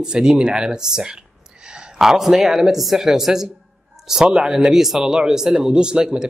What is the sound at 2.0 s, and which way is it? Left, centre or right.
Speech, centre.